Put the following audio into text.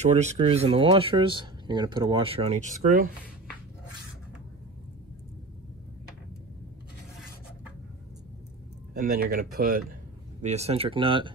Shorter screws and the washers. You're going to put a washer on each screw. And then you're going to put the eccentric nut.